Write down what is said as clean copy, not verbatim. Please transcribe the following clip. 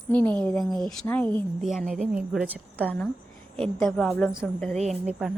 నేను ఏ విధంగా చేసినా ఏంది అనేది మీకు కూడా చెప్తాను. ఎంత ప్రాబ్లమ్స్ ఉంటుంది, ఎన్ని పనులు.